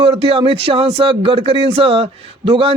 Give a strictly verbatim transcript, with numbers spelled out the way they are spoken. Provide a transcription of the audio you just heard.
वरती अमित शहांसह गडकरींसह दोघां.